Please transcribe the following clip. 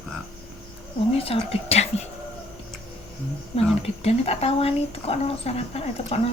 Wonge sahur gedang. Mangan gedang tak tawani itu kok no sarapan atau kok no.